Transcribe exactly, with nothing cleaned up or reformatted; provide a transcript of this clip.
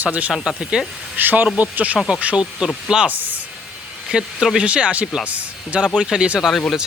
সাজেশানটা থেকে সর্বোচ্চ সংখ্যক সত্তর প্লাস, ক্ষেত্র বিশেষে আশি প্লাস, যারা পরীক্ষা দিয়েছে তারাই বলেছে।